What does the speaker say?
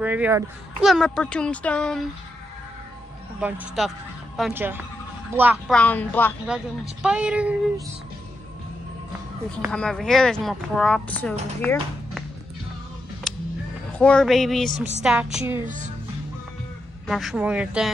Graveyard, Glimripper Tombstone, a bunch of stuff, bunch of black, brown, black, and red spiders. We can come over here. There's more props over here. Horror babies, some statues, Martian Warrior thing.